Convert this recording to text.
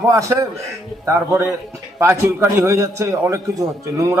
আসে, তারপরে পা চুলকানি হয়ে যাচ্ছে, অনেক কিছু হচ্ছে, নোংরা।